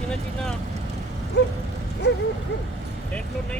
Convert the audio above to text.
చిన్న చిన్న టెంట్లు ఉన్నాయి.